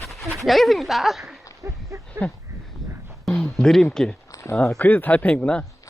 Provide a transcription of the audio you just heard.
여기 있습니다. 느림길. 아, 그래서 달팽이구나.